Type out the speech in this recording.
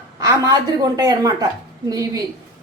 ఆ మాదిరిగా ఉంటాయి అన్నమాట ఇవి.